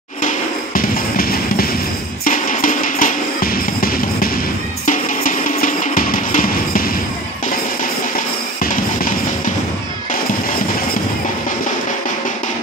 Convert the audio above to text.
(no speech)